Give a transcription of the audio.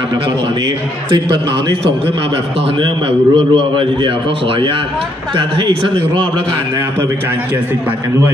แล้วก็ตอนนี้สิทธิ์บัตรเหมานี่ส่งขึ้นมาแบบต่อเนื่องแบบรัวๆเลยทีเดียวก็ขออนุญาตจัดให้อีกสักหนึ่งรอบแล้วกันนะครับเพื่อเป็นการเคลียร์สิทธิ์บัตรกันด้วย